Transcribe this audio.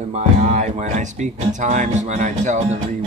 In my eye when I speak the times, when I tell the